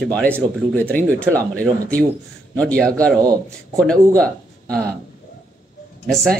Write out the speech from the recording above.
ဖြစ်ပါတယ်။ ဆိုတော့ ဘယ်လိုတွေ သတင်းတွေ ထွက်လာမလဲတော့ မသိဘူးနော်။ ဒီဟာကတော့ ခုနှစ်ဦးက နဆန်း